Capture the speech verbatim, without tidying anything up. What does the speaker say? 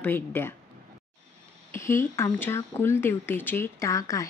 भेट द्या. हे आमच्या कुलदेवतेचे टाक आहे.